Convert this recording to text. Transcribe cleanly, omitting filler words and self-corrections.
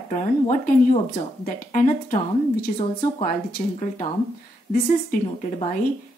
What can you observe? That nth term, which is also called the general term, this is denoted by